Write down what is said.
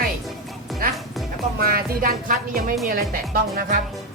นะแล้วก็มาที่ด้านคลัตช์นี่ยังไม่มีอะไรแตะต้องนะครับ